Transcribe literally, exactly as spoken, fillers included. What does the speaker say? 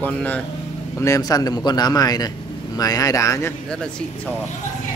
Con hôm nay em săn được một con đá mài này, mài hai đá nhá, rất là xịn sò.